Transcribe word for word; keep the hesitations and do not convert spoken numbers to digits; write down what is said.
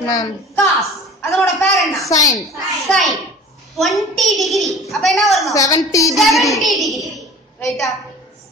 Ma'am. Cos. அதனோட பேர் என்ன? Sine. Sign. Twenty degree. அப்ப என்ன வரணும்? Seventy degree. Seventy degree. ரைட்டா?